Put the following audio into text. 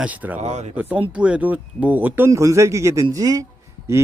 하시더라고요. 아, 네, 그 덤프에도 뭐 어떤 건설기계든지 이